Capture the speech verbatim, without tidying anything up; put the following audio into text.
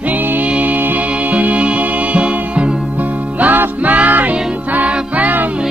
Lost my entire family.